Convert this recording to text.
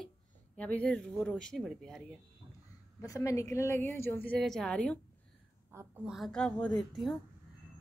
यहाँ पे वो रोशनी बड़ी प्यारी है। बस अब मैं निकलने लगी हूँ, जो सी जगह जा रही हूँ आपको वहाँ का वो देती हूँ।